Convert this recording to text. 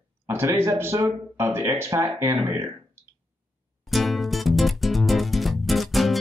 On today's episode of The Expat Animator.